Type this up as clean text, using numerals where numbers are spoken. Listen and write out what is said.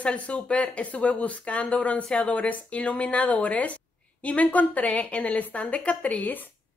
Al súper estuve buscando bronceadores, iluminadores y me encontré en el stand de Catrice.